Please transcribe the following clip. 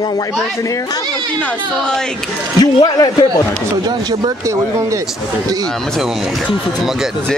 One white person here? I'm Latina, so like. You white like paper. So John, it's your birthday. What you gonna get to eat? I'm gonna tell you one more. I'm gonna get.